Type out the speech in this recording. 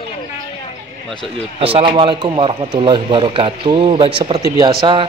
Masuk YouTube. Assalamualaikum warahmatullahi wabarakatuh. Baik, seperti biasa.